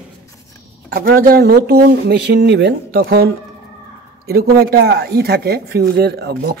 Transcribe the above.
আপনারা যারা নতুন মেশিন নেবেন তখন এরকম একটা থাকে ফিউজের বক্স।